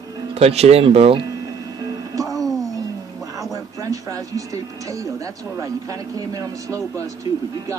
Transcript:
Punch it in, bro. Boom! I went French fries, you stayed potato. That's all right. You kind of came in on the slow bus too, but you got.